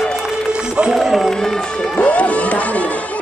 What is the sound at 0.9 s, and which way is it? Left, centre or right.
Run, centre.